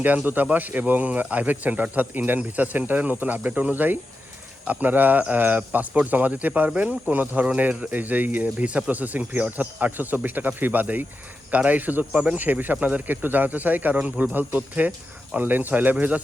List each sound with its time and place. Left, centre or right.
0.0 s speech: right
12.1 s speech: centre
12.4 s speech: right